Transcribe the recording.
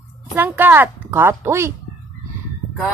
Sangkat. Kat, uy.